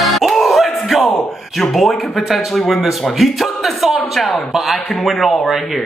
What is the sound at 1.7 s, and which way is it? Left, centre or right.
A man's voice, centre.